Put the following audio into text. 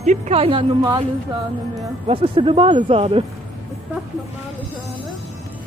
Gibt keine normale Sahne mehr. Was ist denn normale Sahne? Ist das normale Sahne?